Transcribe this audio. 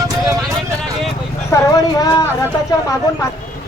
सर्वांनी ह्या रथाच्या मागून.